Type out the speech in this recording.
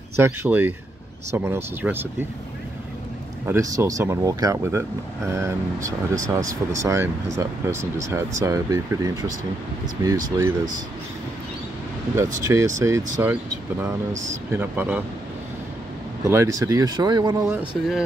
It's actually someone else's recipe. I just saw someone walk out with it and I just asked for the same as that person just had, so it'll be pretty interesting. There's muesli, there's, I think that's chia seeds soaked, bananas, peanut butter. The lady said, "Are you sure you want all that?" I said, "Yeah,